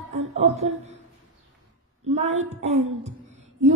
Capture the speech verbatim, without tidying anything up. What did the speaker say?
An open mind and.